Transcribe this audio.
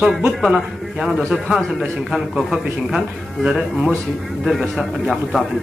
بُودپا نہ یانگ دوسے فنگسے لہ شِنگ کھن کوفہ پی شِنگ کھن زیرے مو سی دے رگشہ رگیانگ خلُو تنگفی اِن۔